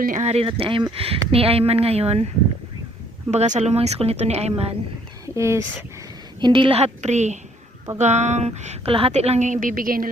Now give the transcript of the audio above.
Ni Arin at ni Ayman ngayon, baga sa lumang school nito ni Ayman, is hindi lahat free. Pagang kalahati lang yung ibibigay nila.